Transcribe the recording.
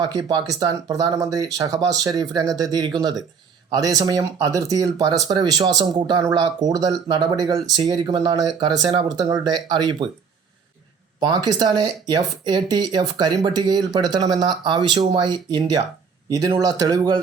പാകിസ്ഥാൻ പ്രധാനമന്ത്രി ഷഹബാസ് ഷെരീഫ് രംഗത്തെത്തിയിരിക്കുന്നത്. അതേസമയം അതിർത്തിയിൽ പരസ്പര വിശ്വാസം കൂട്ടാനുള്ള കൂടുതൽ നടപടികൾ സ്വീകരിക്കുമെന്നാണ് കരസേനാ വൃത്തങ്ങളുടെ അറിയിപ്പ്. പാകിസ്ഥാനെ FATF കരിമ്പട്ടികയിൽപ്പെടുത്തണമെന്ന ആവശ്യവുമായി ഇന്ത്യ. ഇതിനുള്ള തെളിവുകൾ.